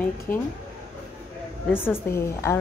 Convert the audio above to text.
Making. This is the